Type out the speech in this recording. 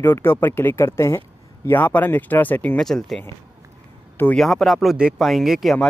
Dot के ऊपर click करते हैं। यहाँ पर हम एक्स्ट्रा सेटिंग में चलते हैं। तो यहाँ पर आप लोग देख पाएंगे कि हमारे।